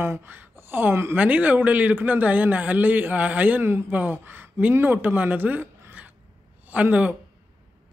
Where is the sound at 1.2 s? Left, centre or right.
Right.